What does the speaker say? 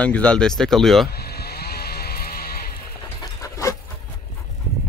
Güzel destek alıyor.